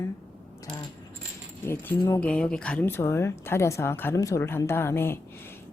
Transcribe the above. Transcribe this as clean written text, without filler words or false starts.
자, 뒷목에 여기 가름솔 다려서 가름솔을 한 다음에.